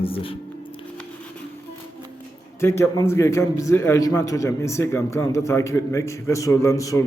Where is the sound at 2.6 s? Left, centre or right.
Centre.